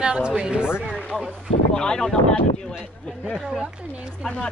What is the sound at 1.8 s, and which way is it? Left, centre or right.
Speech, centre.